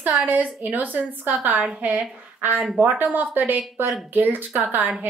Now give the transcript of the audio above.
Card is innocence का card है and bottom of the deck पर गिल्ट का कार्ड है।